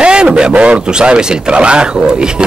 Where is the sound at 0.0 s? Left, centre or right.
Right.